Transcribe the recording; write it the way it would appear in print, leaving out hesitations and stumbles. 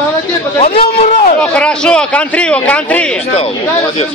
Хорошо, хорошо, контри его, контри. Устал, молодец.